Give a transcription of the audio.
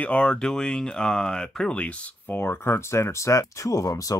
We are doing pre-release for current standard set, two of them. So